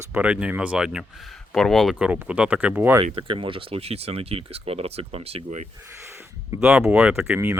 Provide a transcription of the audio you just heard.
З передньої на задню. Порвали коробку. Да, таке буває, і таке може случитися не тільки з квадроциклом Segway. Да, буває таке, міна.